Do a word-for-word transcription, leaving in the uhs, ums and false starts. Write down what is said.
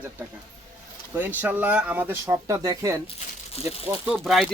হাজার টাকা। তো ইনশাল্লাহ আমাদের শপটা দেখেন যে কত ব্রাইট।